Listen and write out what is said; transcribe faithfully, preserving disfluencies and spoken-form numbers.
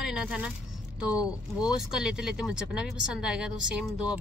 लेना था ना, तो वो उसका लेते लेते मुझे अपना भी पसंद आएगा, तो सेम दो।